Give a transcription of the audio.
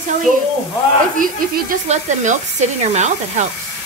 Telling you, if you just let the milk sit in your mouth, it helps.